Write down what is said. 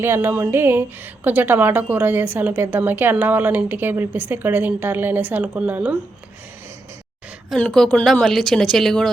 అన్నం వండి కొంచెం టమాటా కూర చేశాను పెద్దమ్మకి. అన్న వాళ్ళని ఇంటికే పిలిపిస్తే ఇక్కడే తింటారులే అనేసి అనుకున్నాను. అనుకోకుండా మళ్ళీ చిన్న చెల్లి కూడా.